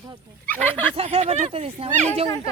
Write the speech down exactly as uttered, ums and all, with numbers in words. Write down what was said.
ওই দিশাকে এবার ধরতে দিস না, ও নিজে উল্টো।